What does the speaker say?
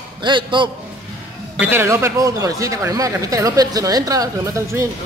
Top. Peter López, como le hiciste con el mar, Peter López se nos entra, se nos mete el swing.